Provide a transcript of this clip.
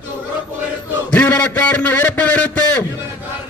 ജീവനക്കാരന് ഉറപ്പുവരുത്തും.